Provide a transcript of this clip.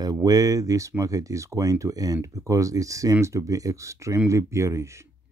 where this market is going to end, because it seems to be extremely bearish.